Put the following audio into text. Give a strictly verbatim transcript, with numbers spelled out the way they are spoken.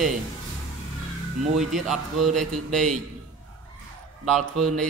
មួយទៀតអត់ធ្វើទេគឺដេកដល់ធ្វើនៃ។